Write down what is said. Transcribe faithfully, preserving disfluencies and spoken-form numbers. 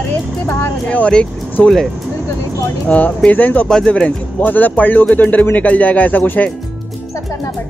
Race से बाहर हो जाए। और एक सोल है, बिल्कुल, एक बॉडी। पेशेंस और परसेवरेंस। बहुत ज़्यादा पढ़ लोगे तो इंटरव्यू निकल जाएगा, ऐसा कुछ है? सब करना पड़ता।